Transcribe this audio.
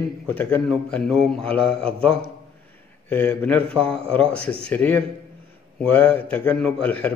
وتجنب النوم على الظهر. بنرفع رأس السرير وتجنب الحرمان.